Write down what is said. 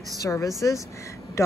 Services.